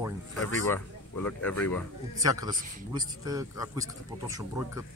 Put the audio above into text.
Everywhere. We look everywhere. От всякъде са футболистите. Ако искате по-точна бройка,